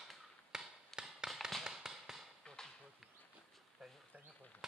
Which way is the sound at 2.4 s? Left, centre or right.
Centre.